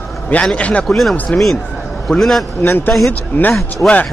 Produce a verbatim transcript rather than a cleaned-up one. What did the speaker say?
يعني إحنا كلنا مسلمين، كلنا ننتهج نهج واحد.